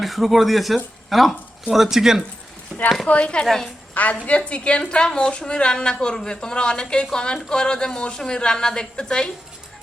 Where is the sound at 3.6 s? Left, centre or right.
Left.